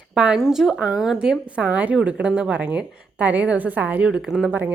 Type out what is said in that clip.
അപ്പം അഞ്ജു ആദ്യം സാരി ഉടുക്കണമെന്ന് പറഞ്ഞ്, തലേ ദിവസം സാരി ഉടുക്കണമെന്ന് പറഞ്ഞ്.